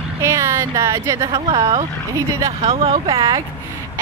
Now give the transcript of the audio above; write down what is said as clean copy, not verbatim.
And I did the hello, and he did a hello back.